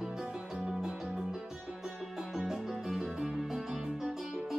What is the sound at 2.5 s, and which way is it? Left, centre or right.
Music, centre.